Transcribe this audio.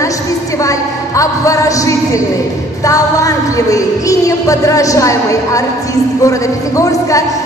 Наш фестиваль обворожительный, талантливый и неподражаемый артист города Пятигорска.